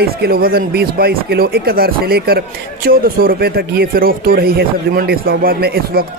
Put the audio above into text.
22 kilo वज़न 20-22 kilo 1000 से लेकर 1400 रुपये तक ये फ़रोख्त हो रही है सब्जी मंडी इस्लामाबाद में इस वक्त।